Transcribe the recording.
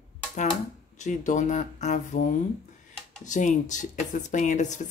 Tá? De Dona Avon. Gente, essas banheiras